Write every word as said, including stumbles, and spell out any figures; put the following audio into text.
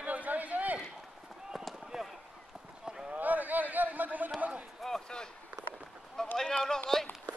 Gary, Gary, Gary, Michael, Michael, Michael. Oh, sorry. Not line now, not line.